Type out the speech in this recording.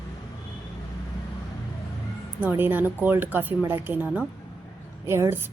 ನೋಡಿ, ನಾನು cold coffee ಮಾಡೋಕ್ಕೆ ನಾನು 2.